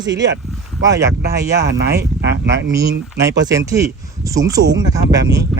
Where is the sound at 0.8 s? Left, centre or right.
Centre.